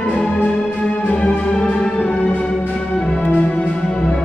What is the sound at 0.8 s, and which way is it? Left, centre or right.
Music, left.